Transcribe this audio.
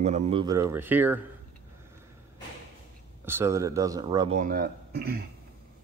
I'm going to move it over here so that it doesn't rub on that.